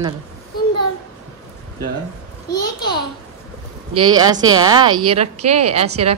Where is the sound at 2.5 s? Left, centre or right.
Centre.